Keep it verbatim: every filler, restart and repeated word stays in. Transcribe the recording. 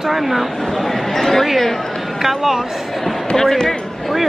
Time now. We're here. Got lost. But we're here. We're here.